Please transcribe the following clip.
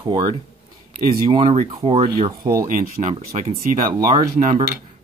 Is you want to record your whole inch number. So I can see that large number.